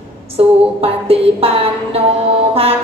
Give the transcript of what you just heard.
สุปฏิปันโนภะ